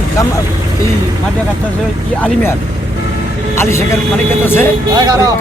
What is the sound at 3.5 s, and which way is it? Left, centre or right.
Speech, centre.